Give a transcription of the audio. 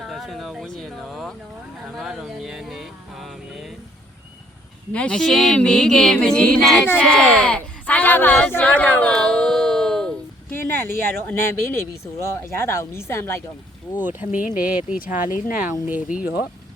သရှင်တော်ဝိညာဉ်တော်ဓမ္မတော်မြတ်နှင့်အာမင် ငရှင်မိခင်မကြီးနဲ့ချက်စားကြပါဦး စားကြပါဦး ခင်းနဲ့လေးကတော့အနံပေးနေပြီဆိုတော့အရသာကိုမီးစမ်းပလိုက်တော့မယ်။ဟိုထမင်းနဲ့တေချာလေးနှံ့အောင်နေပြီးတော့။